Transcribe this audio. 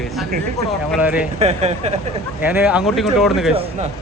നമ്മളൊരു ഞാൻ അങ്ങോട്ടും ഇങ്ങോട്ടും ഓടുന്നു ഗൈസ്.